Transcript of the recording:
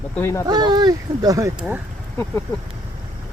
Batuhin natin, oh. Ay, ang dami. Oh.